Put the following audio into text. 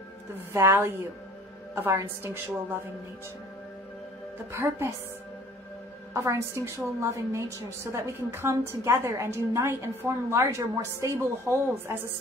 The value of our instinctual loving nature. The purpose of our instinctual loving nature, so that we can come together and unite and form larger, more stable wholes as a